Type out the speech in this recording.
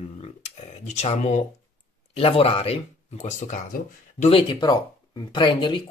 diciamo, lavorare, in questo caso, dovete però prendervi.